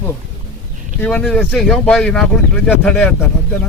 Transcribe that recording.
ఇవన్నీ చేస్తే ఏం బాయ్ నా కొడుకు ఇట్లా చేస్తాడే అంటారు, అంతేనా?